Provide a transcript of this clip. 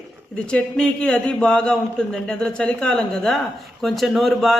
ఇది చట్నీకి అది బాగా ఉంటుందండి. అందులో చలికాలం కదా, కొంచెం నోరు బాగా.